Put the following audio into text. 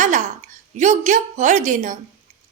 योग्य फळ देणं.